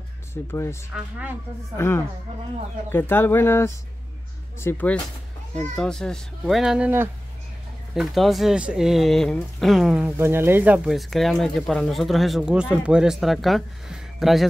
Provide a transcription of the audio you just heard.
Sí, pues. Ajá, entonces ahorita mejor vamos a hacer. ¿Qué tal? Buenas. Sí, pues. Entonces, buena, nena. Entonces, doña Leida, pues créame que para nosotros es un gusto el poder estar acá. Gracias.